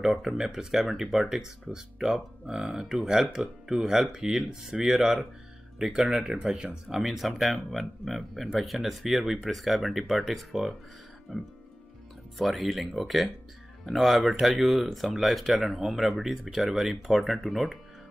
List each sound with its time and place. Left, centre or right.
0.2 s speech: centre
6.5 s speech: centre
6.9 s speech: centre